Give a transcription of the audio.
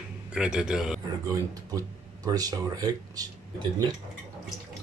Grated, we're going to put first our eggs, grated milk.